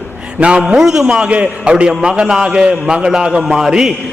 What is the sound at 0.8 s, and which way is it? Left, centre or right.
A man's voice, centre.